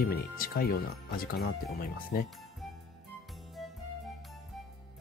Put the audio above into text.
ームに近いような味かなって思いますね。